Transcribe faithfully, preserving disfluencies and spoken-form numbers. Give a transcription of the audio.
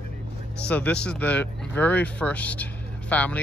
So this is the very first family.